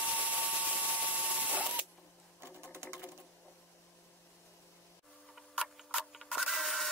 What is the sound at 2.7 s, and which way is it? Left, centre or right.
Sewing machine, right.